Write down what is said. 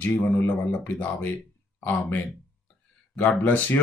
ஜீவனுள்ள வல்ல பிதாவே, ஆமேன். God bless you.